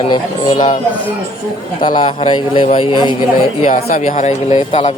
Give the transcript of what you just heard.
এগুলা তালা হারাই গেলে বা ইয়ে হয়ে গেলে, চাবি হারাই গেলে তালা।